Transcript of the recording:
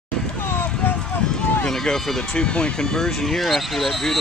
We're going to go for the 2-point conversion here after that beautiful.